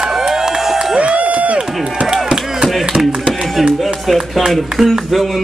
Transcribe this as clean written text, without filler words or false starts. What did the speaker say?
Thank you. Thank you. Thank you. That's that kind of cruise villain.